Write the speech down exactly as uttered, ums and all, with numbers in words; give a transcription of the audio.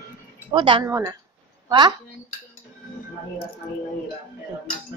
Udan muna. Wa? Mahirap, mahirap, pero mas.